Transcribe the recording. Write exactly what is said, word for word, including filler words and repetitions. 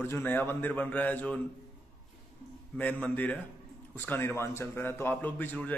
और जो नया मंदिर बन रहा है, जो मेन मंदिर है, उसका निर्माण चल रहा है। तो आप लोग भी जरूर।